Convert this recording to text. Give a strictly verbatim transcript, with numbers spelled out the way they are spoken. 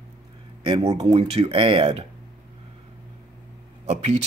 And we're going to add a P